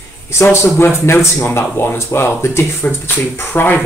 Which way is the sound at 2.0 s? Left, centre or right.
Left.